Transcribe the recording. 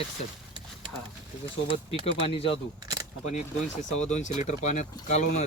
हा, त्याच्यासोबत पिकअप आणि जादू आपण एक 200 225 लिटर पाण्यात कालवणार.